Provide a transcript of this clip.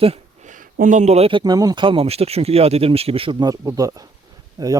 Ondan dolayı pek memnun kalmamıştık. Çünkü iade edilmiş gibi şunlar burada